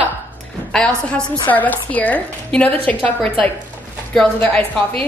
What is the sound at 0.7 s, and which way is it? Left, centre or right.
Speech, centre.